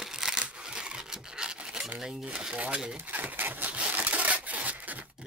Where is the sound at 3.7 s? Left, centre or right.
Right.